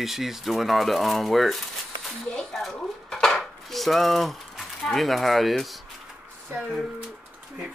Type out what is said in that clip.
She's doing all the work. Yeah. So, you know how it is. So.